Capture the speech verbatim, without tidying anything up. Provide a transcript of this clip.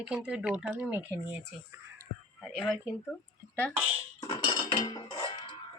কিন্তু এই ডোটা আমি মেখে নিয়েছি। আর এবার কিন্তু একটা।